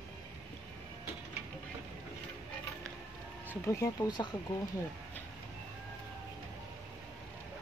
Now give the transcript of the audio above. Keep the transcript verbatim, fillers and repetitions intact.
Sobra kaya po sa kaguhit.